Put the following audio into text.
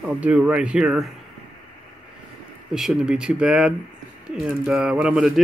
I'll do right here. This shouldn't be too bad. And what I'm going to